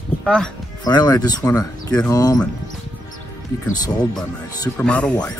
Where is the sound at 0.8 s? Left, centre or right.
Centre.